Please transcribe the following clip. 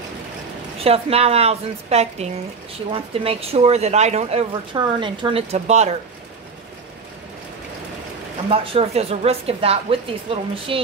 Chef MowMow's inspecting. She wants to make sure that I don't overturn and turn it to butter. I'm not sure if there's a risk of that with these little machines.